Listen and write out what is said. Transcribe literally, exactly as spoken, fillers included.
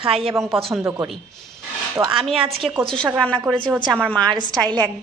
খাই এবং পছন্দ করি। তো আমি আজকে কচু শাক রান্না করেছি হচ্ছে আমার মার স্টাইলে।